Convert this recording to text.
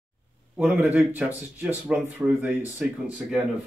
What I'm going to do, chaps, is just run through the sequence again of